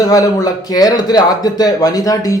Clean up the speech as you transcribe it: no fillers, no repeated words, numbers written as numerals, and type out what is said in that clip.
കാലമുള്ള കേരളത്തിലെ ആദ്യത്തെ വനിതാ.